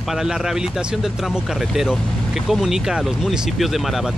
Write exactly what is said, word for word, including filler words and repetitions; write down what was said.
Para la rehabilitación del tramo carretero que comunica a los municipios de Maravatío.